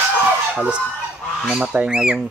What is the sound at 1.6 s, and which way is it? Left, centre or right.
Speech, right.